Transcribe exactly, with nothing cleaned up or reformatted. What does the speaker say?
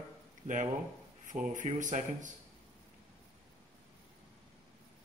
level for a few seconds.